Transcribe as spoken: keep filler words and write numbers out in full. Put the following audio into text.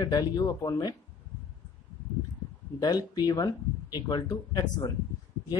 Del you upon में del P one equal to X one. ये।